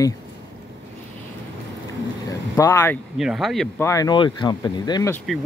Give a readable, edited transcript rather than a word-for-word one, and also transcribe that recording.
Buy, you know, how do you buy an oil company? They must be